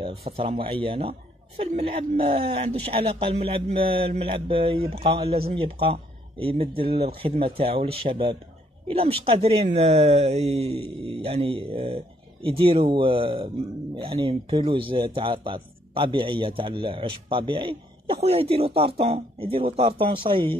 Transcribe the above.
فترة معينة. فالملعب ما عندوش علاقة، الملعب يبقى، لازم يبقى يمد الخدمة تاعو للشباب. الا مش قادرين يعني يديروا يعني pelouse تاع طبيعية تاع العشب طبيعي، يا خويا يديروا tartan، يديروا tartan ça y est.